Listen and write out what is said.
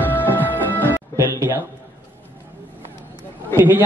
ᱵᱮᱞᱰᱤᱦᱟ᱾ ᱛᱮᱦᱮᱧ।